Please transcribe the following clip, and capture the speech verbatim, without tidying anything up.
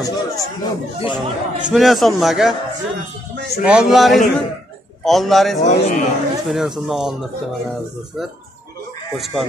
uch million so'mmi aka? Oldilaringizmi? Oldilaringizmi? uch million so'mdan olinibdi mana aziz do'stlar. Qo'chqor.